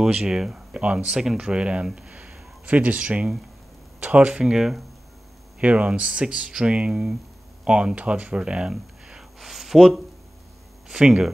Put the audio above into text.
Goes here on second fret and fifth string, third finger here on sixth string on third fret and fourth finger.